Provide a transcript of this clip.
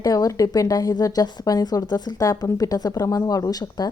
त्यावर डिपेंड आहे. जर जास्त पाणी सोडत असेल तर आपण पिठाचं प्रमाण वाढवू शकता.